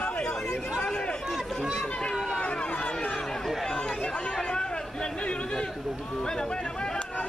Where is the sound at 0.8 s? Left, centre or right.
Left.